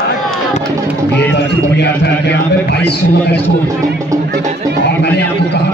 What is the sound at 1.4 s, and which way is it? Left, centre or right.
A man's voice, left.